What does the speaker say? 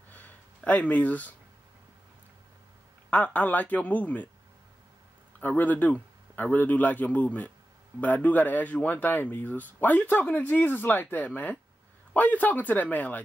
Hey, Mesus. I like your movement. I really do. I really do like your movement. But I do got to ask you one thing, Mesus. Why you talking to Jesus like that, man? Why you talking to that man like